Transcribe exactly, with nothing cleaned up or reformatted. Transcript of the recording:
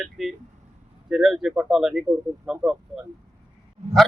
చర్యలు చేపట్టాలని కోరుకుంటున్నాం ప్రభుత్వాన్ని.